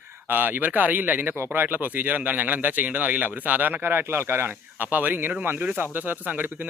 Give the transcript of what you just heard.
ഇവർക്ക് അറിയില്ല ഇതിന്റെ പ്രോപ്പറായിട്ടുള്ള പ്രൊസീജിയർ എന്താണ്, ഞങ്ങൾ എന്താ ചെയ്യേണ്ടതെന്ന് അറിയില്ല. അവർ സാധാരണക്കാരായിട്ടുള്ള ആൾക്കാരാണ്. അപ്പോൾ അവർ ഇങ്ങനെ ഒരു മന്ത്രി ഒരു സൗഹൃദ സദസ്സ് സംഘടിപ്പിക്കുന്ന.